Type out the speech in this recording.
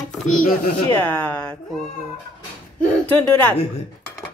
Shia. Tundura.